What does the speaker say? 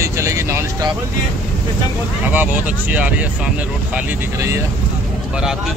चलेगी non stop. हवा बहुत अच्छी आ रही है, सामने रोड खाली दिख रही है। बाराती।